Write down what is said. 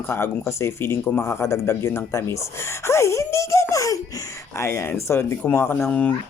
Kaagom kasi feeling ko makakadagdag yun ng tamis. Hay, hindi ganun! Ayan, so di kumuha ko ng